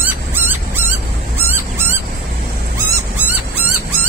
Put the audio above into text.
(no speech)